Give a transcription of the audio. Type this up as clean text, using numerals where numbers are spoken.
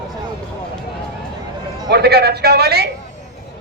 పూర్తిగా టచ్ కావాలి.